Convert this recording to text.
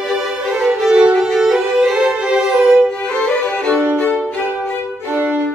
(no speech)